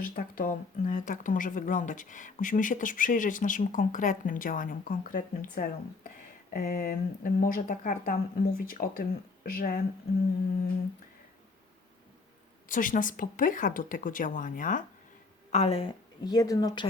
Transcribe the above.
Że tak to może wyglądać. Musimy się też przyjrzeć naszym konkretnym działaniom, konkretnym celom. Może ta karta mówić o tym, że coś nas popycha do tego działania, ale jednocześnie.